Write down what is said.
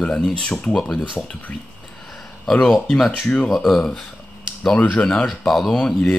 De l'année, surtout après de fortes pluies. Alors, immature, dans le jeune âge, pardon, il est